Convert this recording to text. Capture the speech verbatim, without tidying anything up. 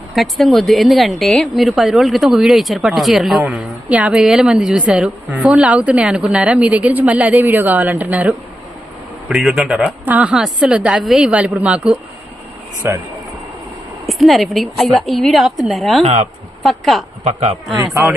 ఖచ్చితంగా వద్దు. ఎందుకంటే మీరు పది రోజుల క్రితం ఒక వీడియో ఇచ్చారు పట్టు చీరలు. అవును. యాభై వేల మంది చూశారు. ఫోన్లు ఆగుతున్నాయి అనుకున్నారా? మీ దగ్గర నుంచి మళ్ళీ అదే వీడియో కావాలంటున్నారు. ఇప్పుడు ఇవి వద్దంటారా? ఆహా, అస్సలు వద్దు. అవే ఇవ్వాలి ఇప్పుడు మాకు. సరే. ఇస్తున్నారు ఇప్పుడు? అయ్యో, ఈ వీడియో ఆపుతున్నారా? ఆ, పక్కా? పక్కా. కావాలి.